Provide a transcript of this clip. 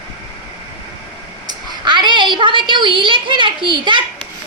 আরে এইভাবে কেউ ই লেখে নাকি? দেখ।